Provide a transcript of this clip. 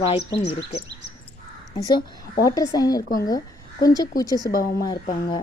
வாய்ப்பும் இருக்குது. So water sign இருக்கவங்க கொஞ்சம் கூச்ச சுபாவமாக இருப்பாங்க.